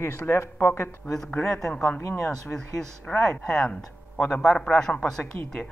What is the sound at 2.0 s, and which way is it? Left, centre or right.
Speech, left.